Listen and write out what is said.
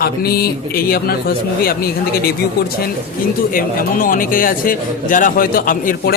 আপনি এই আপনার ফার্স্ট মুভি, আপনি এখান থেকে ডেবিউ করছেন, কিন্তু এমনও অনেকেই আছে যারা হয়তো এরপরে।